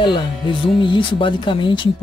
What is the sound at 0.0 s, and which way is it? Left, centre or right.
Speech, centre.